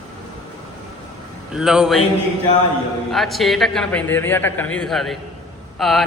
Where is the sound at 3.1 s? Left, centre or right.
Centre.